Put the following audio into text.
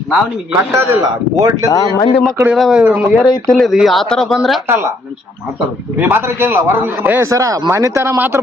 ನಾವು ನಿಮ್ಗೆ ಕಟ್ಟೋದಿಲ್ಲ ಕೋರ್ಟ್. ಮಂದಿ ಮಕ್ಕಳು ಇರೋ ಏರಿಯಾ ಐತಿಲ್ಲ ಇದು. ಆ ತರ ಬಂದ್ರೆ ಕಟ್ಟಲ್ಲ, ನೀ ಮಾತ್ರ ಕೇಳಿಲ್ಲ ಹೊರಗೆ. ಏ ಸರ, ಮನಿತನ ಮಾತ್ರ.